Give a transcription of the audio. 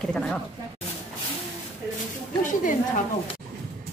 되잖아요. 표시된 자가.